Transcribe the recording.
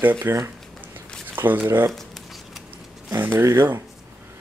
Up here, just close it up, and there you go.